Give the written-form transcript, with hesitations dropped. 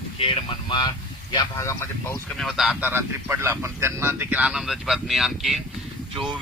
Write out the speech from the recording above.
खेड, मनमाड या भागामध्ये पाऊस कमी होता, आता रात्री पडला, पण त्यांना देखील आनंदाची बातमी आणखी. 24.